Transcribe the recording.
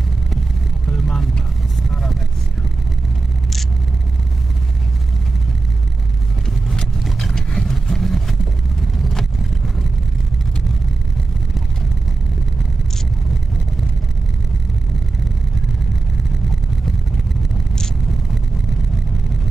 Opel Manta, stara wersja.